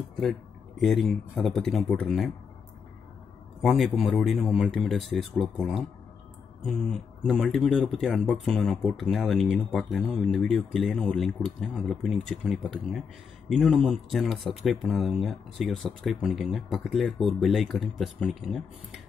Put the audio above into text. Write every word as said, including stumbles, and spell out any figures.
Thread earring அதை பற்றி நான் போட்டிருந்தேன். வாங்க இப்போ மறுபடியும் நம்ம மல்டிமீட்டர் சீரிஸ்குள்ளே போகலாம். இந்த மல்டிமீட்டரை பற்றி அன்பாக்ஸ் ஒன்று நான் போட்டிருந்தேன். அதை நீங்கள் இன்னும் பார்க்கலன்னா இந்த வீடியோ கீழே நான் ஒரு லிங்க் கொடுக்குறேன், அதில் போய் நீங்கள் செக் பண்ணி பார்த்துக்கோங்க. இன்னும் நம்ம சேனலை சப்ஸ்கிரைப் பண்ணாதவங்க சீக்கிரம் சப்ஸ்கிரைப் பண்ணிக்கோங்க. பக்கத்துலேயே இருக்க ஒரு பெல் ஐக்கானையும் ப்ரெஸ் பண்ணிக்கோங்க.